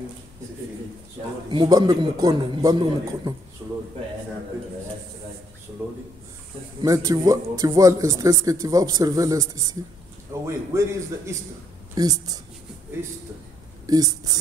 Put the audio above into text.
C'est fini. Slowly. Mubambe mkono, mubambe mkono. Slowly. C'est un peu slowly. Mais tu vois l'Est, est-ce que tu vas observer l'Est ici? Oh oui, where is the east? East. East. East.